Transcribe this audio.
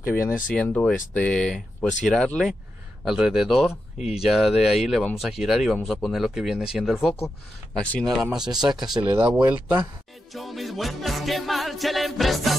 Que viene siendo pues girarle alrededor y ya de ahí le vamos a girar y vamos a poner lo que viene siendo el foco. Así nada más se saca, se le da vuelta. Echo mis vueltas que marche la empresa.